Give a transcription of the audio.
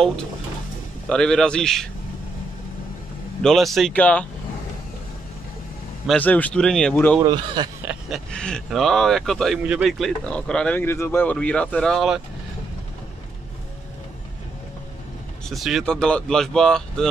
Tady vyrazíš do lesejka, meze už studený nebudou. No, jako tady může být klid, no, akorát nevím, kdy to bude odvírat teda, ale myslím si, že ta dlažba,